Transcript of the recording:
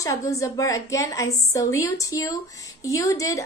Abdul Jabbar, again I salute you. You did